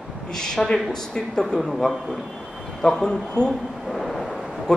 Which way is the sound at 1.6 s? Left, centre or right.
Centre.